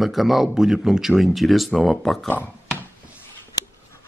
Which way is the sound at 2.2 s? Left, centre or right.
Left.